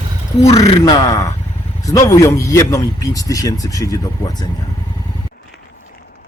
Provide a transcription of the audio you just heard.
Kurna! Znowu ją jebną i 5000 przyjdzie do płacenia.